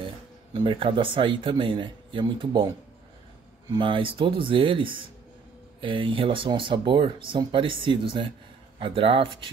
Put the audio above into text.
No mercado Assaí também, né? E é muito bom. Mas todos eles, em relação ao sabor, são parecidos, né? A Draft,